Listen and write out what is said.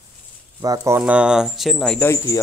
Và còn trên này đây thì.